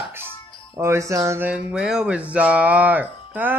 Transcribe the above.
Always something real bizarre.